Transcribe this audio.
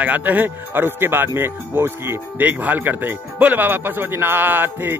लगाते हैं और उसके बाद में वो उसकी देखभाल करते हैं। बोले बाबा पशुपतिनाथ।